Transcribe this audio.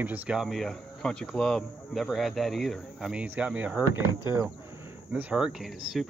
Just got me a Country Club. Never had that either. I mean, he's got me a Hurricane too. And this Hurricane is super.